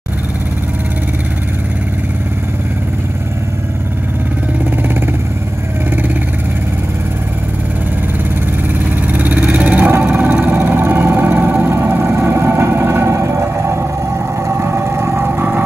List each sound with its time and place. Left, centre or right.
9.0 s vehicle: right